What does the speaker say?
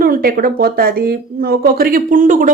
ఉంటే కూడా పోతుంది. ఒక్కొక్కరికి పుండు కూడా.